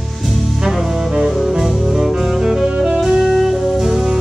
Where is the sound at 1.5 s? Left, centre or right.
Centre.